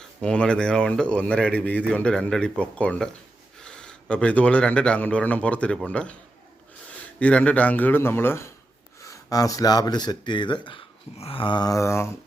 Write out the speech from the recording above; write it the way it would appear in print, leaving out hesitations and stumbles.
3 അടി നീളമുണ്ട്, 1.5 അടി വീതിയുണ്ട്, 2 അടി പൊക്കമുണ്ട്. അപ്പോൾ ഇതുപോലെ 2 ടാങ്കുണ്ട്, ഒരെണ്ണം പുറത്തിരിപ്പുണ്ട്. ഈ 2 ടാങ്കുകളും നമ്മൾ ആ സ്ലാബിൽ സെറ്റ് ചെയ്ത്.